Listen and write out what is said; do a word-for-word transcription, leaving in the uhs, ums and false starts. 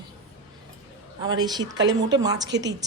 আমার এই শীতকালে মোটে মাছ খেতে ইচ্ছে।